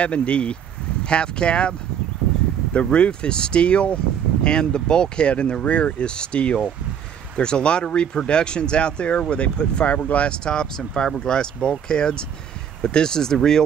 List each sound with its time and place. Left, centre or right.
0.0 s speech: left
10.3 s speech: left